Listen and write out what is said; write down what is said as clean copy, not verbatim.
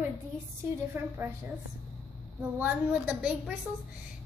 With these two different brushes. The one with the big bristles.